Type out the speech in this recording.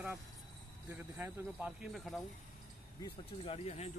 अगर आप दिखाएं तो मैं पार्किंग में खड़ा हूँ, 20-25 गाड़ियाँ हैं जो।